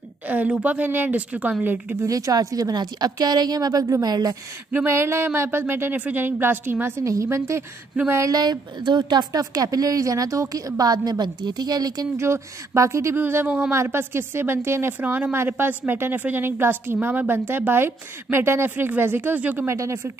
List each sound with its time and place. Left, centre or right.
0.3 s a woman's voice: centre
2.0 s a woman's voice: right
4.8 s a woman's voice: right
7.0 s speech: right
8.3 s a woman's voice: right
9.4 s a woman's voice: right
12.2 s speech: right
13.1 s a woman's voice: right
19.7 s speech: right